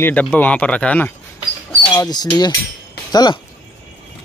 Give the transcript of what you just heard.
ये डब्बा वहाँ पर रखा है ना आज, इसलिए चलो।